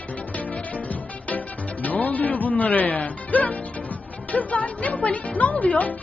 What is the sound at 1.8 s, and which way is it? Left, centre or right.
Speech, left.